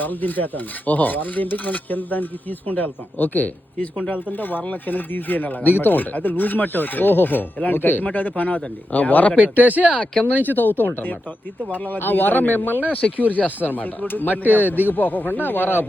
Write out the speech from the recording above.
వరలు దింపేస్తాం. ఓహో. వరలు దింపేసి మనం కింద దానికి తీసుకుంటూ వెళ్తాం. ఓకే. తీసుకుంటూ వెళ్తుంటే వరల కింద దిగుతాయండి అలా. దిగుతూ ఉంటాయి. అదే లూజ్ మట్టి అవుతుంది. ఓహోహో. ఇలాంటి గట్టి మట్టి అయితే పని అవుతుంది. వర పెట్టేసి ఆ కింద నుంచి తవ్వుతూ ఉంటారు అన్నమాట. తీస్తే వరలు అలా ఆ వర మిమ్మల్ని సెక్యూర్ చేస్తుంది అనమాట. మట్టి దిగిపోకుండా వర.